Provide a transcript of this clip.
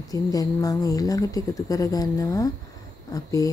ඉතින් දැන් මං ඊළඟට එකතු කරගන්නවා අපේ.